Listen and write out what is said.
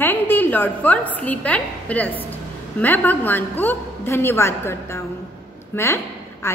Thank the Lord for sleep and rest. मैं भगवान को धन्यवाद करता हूँ। मैं।